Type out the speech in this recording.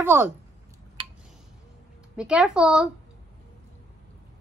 Careful. Be careful.